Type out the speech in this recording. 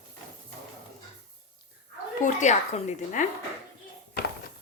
ಪೂರ್ತಿ ಹಾಕ್ಕೊಂಡಿದ್ದೀನಿ.